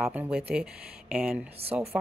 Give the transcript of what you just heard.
Problem with it, and so far.